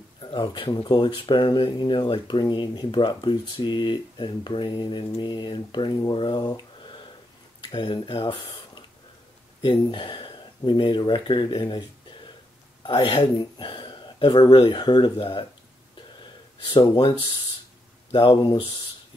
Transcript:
Alchemical experiment, you know, like he brought Bootsy and Brain and me and Bernie Worrell and F in. We made a record, and I hadn't ever really heard of that. So once the album was